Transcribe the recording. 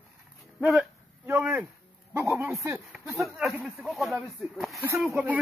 Men, yo men. Ban m kòb la, mesye. Mesye, mesye, ban m kòb la, mesye. Mesye, ban m kòb la.